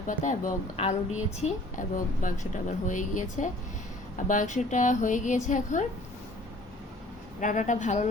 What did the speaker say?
পাতা এবং আলু নিয়েছি এবং মাংসটা আমার হয়ে গিয়েছে। মাংসটা হয়ে গিয়েছে। এখন রান্নাটা ভালো।